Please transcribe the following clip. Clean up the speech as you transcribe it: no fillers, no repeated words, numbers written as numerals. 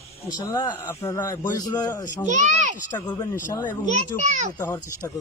ইনশাল্লাহ আপনারা বইগুলো সংগ্রহ করার চেষ্টা করবেন ইনশাল্লাহ, এবং নিজে উপকৃত হওয়ার চেষ্টা করবেন।